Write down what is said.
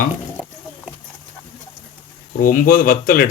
ஒரு 9 வத்தல்.